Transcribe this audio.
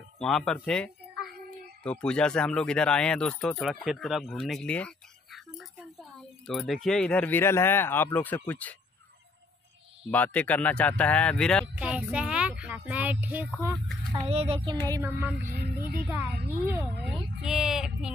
वहाँ पर थे, तो पूजा से हम लोग इधर आए हैं दोस्तों, थोड़ा खेत तरफ घूमने के लिए। तो देखिए इधर विरल है, आप लोग से कुछ बातें करना चाहता है। विरल कैसे है? मैं ठीक हूँ। और ये देखिए मेरी मम्मा भिंडी दिखा रही है। ये।